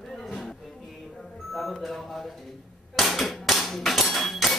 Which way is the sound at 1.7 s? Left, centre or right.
Centre.